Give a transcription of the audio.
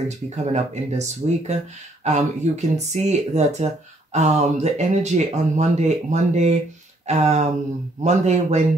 To be coming up in this week. You can see that the energy on Monday,